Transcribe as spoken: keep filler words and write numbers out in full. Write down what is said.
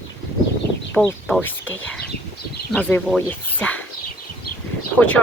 Полтавський називається. Хоча